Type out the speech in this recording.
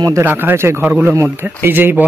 মধ্যে রাখা হয়েছে এই ঘরগুলোর মধ্যে। এই যে এই